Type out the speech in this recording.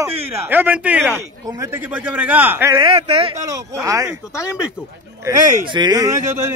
Es mentira. Ey, con este equipo hay que bregar. El este. Está loco. ¿Están invicto? ¿Están invicto? Ey, sí. Yo no.